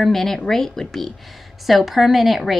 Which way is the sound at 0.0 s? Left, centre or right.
Centre.